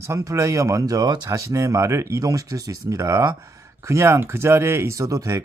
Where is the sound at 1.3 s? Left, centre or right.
Right.